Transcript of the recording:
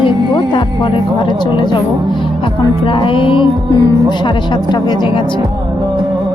দেখবো, তারপরে ঘরে চলে যাব। এখন প্রায় 7:30 বেজে গেছে।